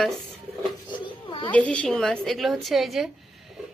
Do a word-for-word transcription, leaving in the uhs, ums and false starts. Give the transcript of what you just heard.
দেশি শিং মাছ। এগুলো হচ্ছে এই যে।